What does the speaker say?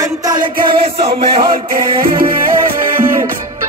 Cuéntale que beso mejor que él.